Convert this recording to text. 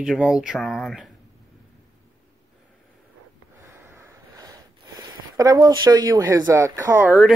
Age of Ultron. But I will show you his card.